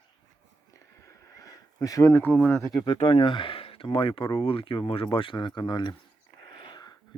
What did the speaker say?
Ось виникло у мене таке питання, то маю пару вуликів, може, бачили на каналі.